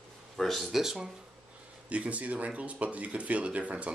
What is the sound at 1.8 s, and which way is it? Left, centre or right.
Speech, right.